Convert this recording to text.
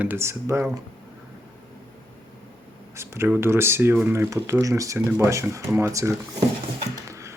Децибел. З приводу розсіювальної потужності не бачу інформації.